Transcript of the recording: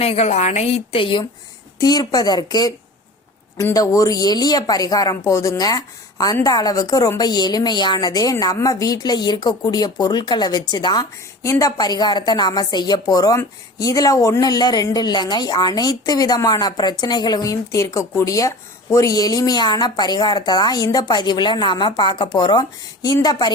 அனைத்தையும் தீர்ப்பதற்கு இந்த ஒரு எளிய பரிகாரம் போதுங்க. அந்த அளவுக்கு ரொம்ப எளிமையானது. நம்ம வீட்டில் இருக்கக்கூடிய பொருட்களை வச்சு தான் இந்த பரிகாரத்தை நாம் செய்ய போகிறோம். இதில் ஒன்று இல்லை ரெண்டு இல்லைங்க, அனைத்து விதமான பிரச்சனைகளையும் தீர்க்கக்கூடிய ஒரு எளிமையான பரிகாரத்தை தான் இந்த பதிவில் நாம் பார்க்க போகிறோம். இந்த